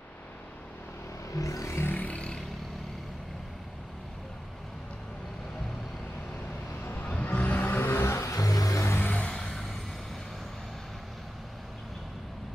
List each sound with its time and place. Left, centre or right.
1.3 s vehicle: left
2.0 s a sound: left
6.8 s vehicle: left
7.1 s vehicle: left
7.6 s music: left
8.2 s music: left
9.0 s vehicle: left
9.3 s vehicle: centre